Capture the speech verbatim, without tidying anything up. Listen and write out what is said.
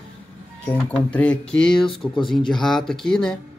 Que eu encontrei aqui, os cocôzinhos de rato aqui, né?